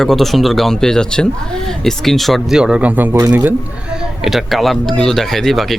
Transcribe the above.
কত সুন্দর গাউন পেয়ে যাচ্ছেন। স্ক্রিনশট দিয়ে অর্ডার কনফার্ম করে নেবেন। এটার কালারগুলো দেখাই দিই, বাকি।